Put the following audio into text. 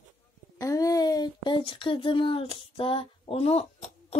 Evet, ben çıkırdım hasta. Onu.